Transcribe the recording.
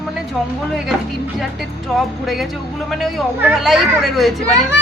মানে জঙ্গল হয়ে গেছে, 3-4টে টব ভরে গেছে, ওগুলো মানে ওই অবহেলাই পড়ে রয়েছে। মানে।